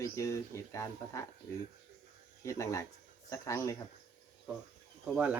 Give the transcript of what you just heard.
ยเจอเหตุการณ์ปะทะหรือ เคสหนักๆสักครั้งเลยครับ เพราะว่าหลัง